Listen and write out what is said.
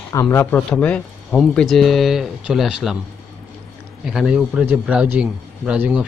আমরা প্রথমে হোম পেজে চলে আসলাম। এখানে উপরে যে ব্রাউজিং।